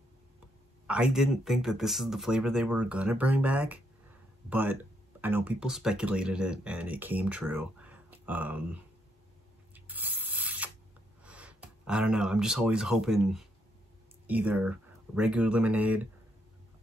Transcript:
I didn't think that this is the flavor they were gonna bring back, but I know people speculated it and it came true. I don't know, I'm just always hoping either regular lemonade.